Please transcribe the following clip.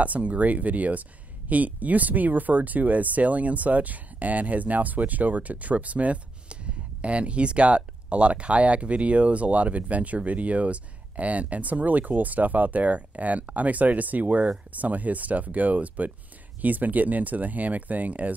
Some great videos. He used to be referred to as Sailing and Such and has now switched over to Tripp Smith. And he's got a lot of kayak videos, a lot of adventure videos, and some really cool stuff out there. And I'm excited to see where some of his stuff goes. But he's been getting into the hammock thing as